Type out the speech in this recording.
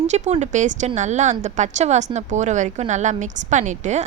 இஞ்சி பூண்டு பேஸ்ட்டு நல்லா அந்த பச்சை வாசனை போகிற வரைக்கும் நல்லா மிக்ஸ் பண்ணிவிட்டு.